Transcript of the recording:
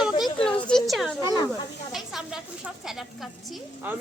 আমাকে ক্লোজ দিচ্ছ। আমরা এখন সব স্যালাড খাচ্ছি।